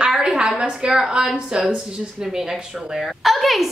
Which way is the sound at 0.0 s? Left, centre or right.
Centre.